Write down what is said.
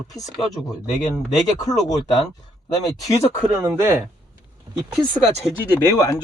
피스 껴주고 4개는 4개 클로고 일단. 그 다음에 뒤에서 흐르는데 이 피스가 재질이 매우 안